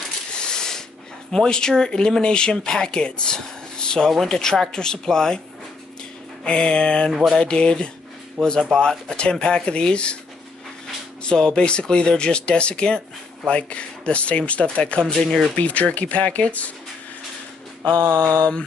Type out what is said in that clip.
Moisture elimination packets. So I went to Tractor Supply, and what I did was I bought a 10 pack of these. So basically they're just desiccant, like the same stuff that comes in your beef jerky packets.